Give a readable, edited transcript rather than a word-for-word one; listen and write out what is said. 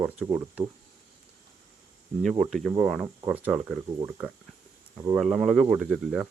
കുറച്ച് കൊടുത്തു. ഇനി പൊട്ടിക്കുമ്പോൾ വേണം കുറച്ച് ആൾക്കാർക്ക് കൊടുക്കാൻ. അപ്പോൾ വെള്ളമുളക് പൊട്ടിച്ചിട്ടില്ല.